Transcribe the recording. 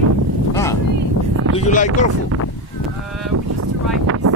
Ah, do you like Corfu? We just arrived.